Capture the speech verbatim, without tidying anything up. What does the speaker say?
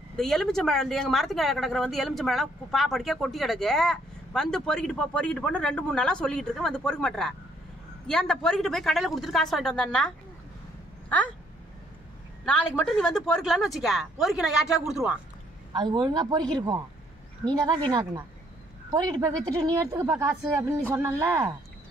இந்த எலுமிச்சம்பழம் எங்கள் மரத்துக்கு கிடக்கிற வந்து எலுமிச்சம்பழம்லாம் பாப்படிக்கே கொட்டி கிடக்கு. வந்து பொறுக்கிட்டு போ பொறுக்கிட்டு போன்னு ரெண்டு மூணு நாளாக சொல்லிக்கிட்டு இருக்கேன், வந்து பொறுக்க மாட்டேற. ஏன் இந்த பொறுக்கிட்டு போய் கடையில் கொடுத்துட்டு காசு வாங்கிட்டு வந்தான்னா? ஆ, நாளைக்கு மட்டும் நீ வந்து பொறுக்கலான்னு வச்சுக்க, பொறுக்கி நான் யார்ட்டையா கொடுத்துருவான். அது ஒழுங்காக பொறுக்கிருக்கும், நீ தான் வீணாக்குன. பொறுக்கிட்டு போய் விற்றுட்டு நீ எடுத்துக்கப்பா காசு அப்படின்னு நீ சொன்னல.